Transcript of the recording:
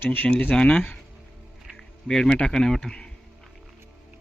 Tension ली जाना bed में टाका नाही वाटत.